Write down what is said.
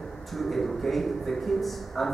to educate the kids and